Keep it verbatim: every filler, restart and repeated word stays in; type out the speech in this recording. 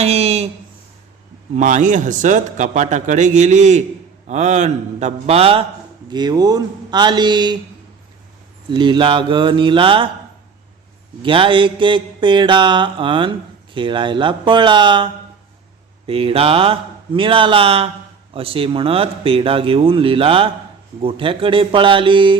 नाही. माई हसत कपाटाकडे गेली अन डब्बा घेऊन आली. लीला ग नीला, घ्या एक एक पेढा अन खेळायला पळा. पेढा मिळाला. असे म्हणत पेढा घेऊन लीला गोठ्याकडे पळाली.